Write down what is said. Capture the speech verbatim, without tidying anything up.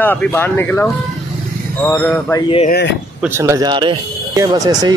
अभी बाहर निकला हूँ और भाई ये है कुछ नज़ारे, ये बस ऐसे ही।